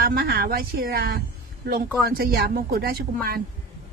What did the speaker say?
มหาวชิราลงกรณสยามมงกุฎราชกุมาร